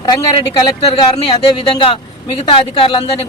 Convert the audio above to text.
Rangareddy collector గారిని, అదే విధంగా మిగతా అధికారులందరినీ.